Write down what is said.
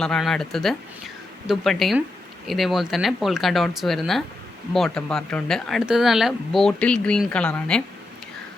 കളറാണ് അടുത്തത്. ദുപ്പട്ടയും ഇതേപോലെ തന്നെ പോൾക്ക ഡോട്ട്സ് വരുന്ന ബോട്ടം പാർട്ടുണ്ട്. അടുത്തത് നല്ല ബോട്ടിൽ ഗ്രീൻ കളറാണ്.